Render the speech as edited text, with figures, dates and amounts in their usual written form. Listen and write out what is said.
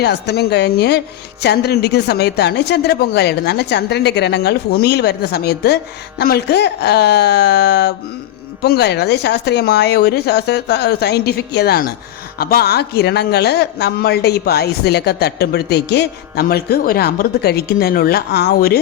അസ്തമയം കഴിഞ്ഞ് ചന്ദ്രൻ ഉദിക്കുന്ന സമയത്താണ് ചന്ദ്രപൊങ്കാല ഇടുന്നത്. കാരണം ചന്ദ്രന്റെ കിരണങ്ങൾ ഭൂമിയിൽ വരുന്ന സമയത്ത് നമ്മൾക്ക് പൊങ്കാല ഇടുന്നത്. അത് ശാസ്ത്രീയമായ ഒരു സയൻറ്റിഫിക് ഇതാണ്. അപ്പോൾ ആ കിരണങ്ങൾ നമ്മളുടെ ഈ പായസത്തിലൊക്കെ തട്ടുമ്പോഴത്തേക്ക് നമ്മൾക്ക് ഒരു അമൃത് കഴിക്കുന്നതിനുള്ള ആ ഒരു